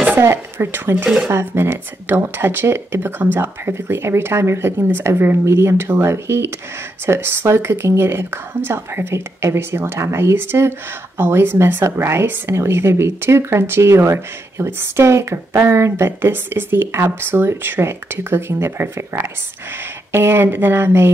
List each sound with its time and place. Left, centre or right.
0.1 s speech: right
1.0 s speech: centre
1.3 s speech: right
5.4 s a woman's voice: right